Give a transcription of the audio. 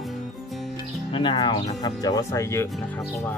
มะนาวนะครับจะว่าใส่เยอะนะครับ เพราะว่า